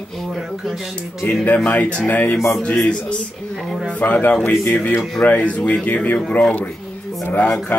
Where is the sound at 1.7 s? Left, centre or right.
Left.